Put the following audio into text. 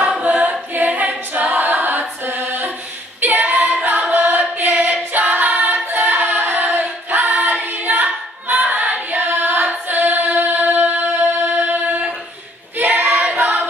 Pieceață, piera peceață, Calina măreață. Piera.